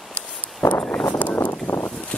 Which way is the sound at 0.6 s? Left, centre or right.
Left.